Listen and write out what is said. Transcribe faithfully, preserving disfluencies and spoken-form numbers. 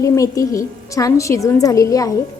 मेथी ही छान शिजून झालेली आहे.